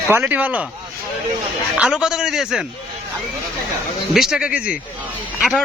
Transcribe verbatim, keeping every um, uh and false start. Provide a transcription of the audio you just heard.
Quality ভালো। আলু কত করে দিয়েছেন? বিশ টাকা কেজি। আঠারো।